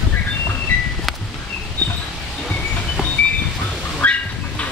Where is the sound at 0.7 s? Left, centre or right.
Left.